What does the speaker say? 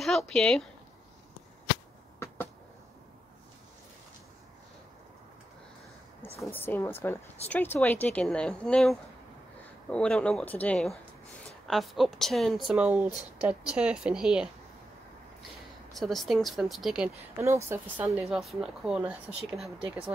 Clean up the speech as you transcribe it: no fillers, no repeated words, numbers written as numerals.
Help you. This one's seeing what's going on. Straight away digging though. No, oh, I don't know what to do. I've upturned some old dead turf in here, so there's things for them to dig in, and also for Sandy as well from that corner, so she can have a dig as well.